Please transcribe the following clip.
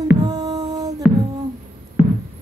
Ronaldo.